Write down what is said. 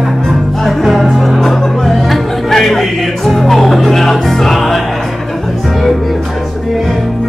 I got to run away. Baby, it's cold outside. This evening has been.